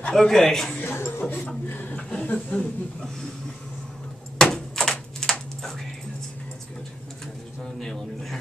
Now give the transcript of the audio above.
Okay. Okay, that's good. Okay, there's not a nail under there.